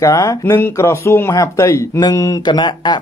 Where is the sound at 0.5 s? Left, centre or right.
Left.